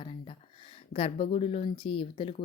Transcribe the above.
గర్భగుడిలోంచి ఇవతలకు.